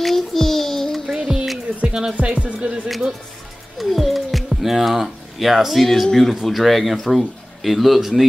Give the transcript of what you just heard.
Pretty. Is it gonna taste as good as it looks? Yeah. Now, y'all see this beautiful dragon fruit? It looks neat.